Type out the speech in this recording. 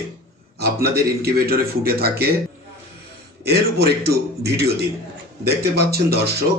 আপনাদের ইনকিউবেটরে ফুটে থাকে, এর উপর একটু ভিডিও দিন। দেখতে পাচ্ছেন দর্শক।